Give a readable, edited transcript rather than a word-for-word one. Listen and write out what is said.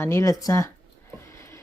นี่แหละจ้ะ